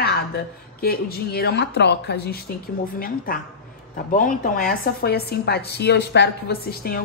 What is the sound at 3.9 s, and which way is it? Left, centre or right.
A woman's voice, left.